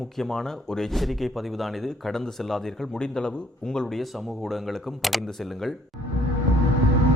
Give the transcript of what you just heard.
முக்கியமான ஒரு எச்சரிக்கை பதிவுதான் இது. கடந்து செல்லாதீர்கள். முடிந்தளவு உங்களுடைய சமூக ஊடகங்களுக்கும் பகிர்ந்து செல்லுங்கள்.